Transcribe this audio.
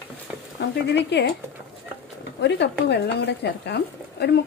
നമുക്കിതിലേക്ക് 1 കപ്പ് വെള്ളം കൂടെ ചേർക്കാം. ഒരു